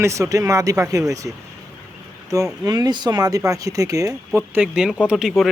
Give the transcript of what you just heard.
1900টি মাদি পাখি রয়েছে। তো 1900 মাদি পাখি থেকে প্রত্যেক দিন কতটি করে